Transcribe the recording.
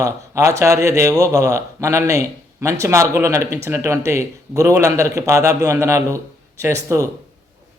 ఆచార్య దేవో భవ. మనల్ని మంచి మార్గంలో నడిపించినటువంటి గురువులందరికీ పాదాభివందనాలు చేస్తూ.